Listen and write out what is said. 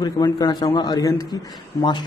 Recommend करना चाहूँगा अरिहंत की मास्टर।